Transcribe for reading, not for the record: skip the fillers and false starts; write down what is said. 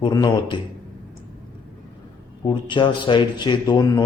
पूर्ण होते. पुढच्या साईडचे दोन.